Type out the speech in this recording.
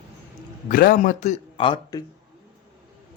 கிராமத்து ஆட்டு.